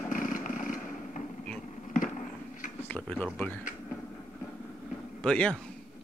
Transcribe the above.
Slippery little booger. But yeah.